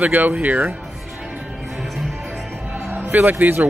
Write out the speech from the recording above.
Go here. I feel like these are